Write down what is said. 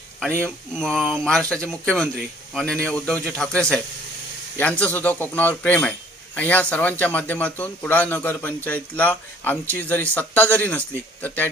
आणि महाराष्ट्राचे मुख्यमंत्री माननीय उद्धवजी ठाकरे साहेब यांचं सुद्धा कोकणावर प्रेम आहे. आणि ह्या सर्वांच्या माध्यमातून कुडाळ नगरपंचायतला आमची जरी सत्ता जरी नसली तर त्या.